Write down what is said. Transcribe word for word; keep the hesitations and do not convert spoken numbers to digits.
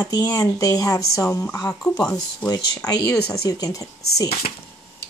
At the end, they have some uh, coupons, which I use, as you can see.